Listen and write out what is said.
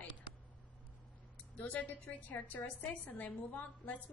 Those are the three characteristics, and then let's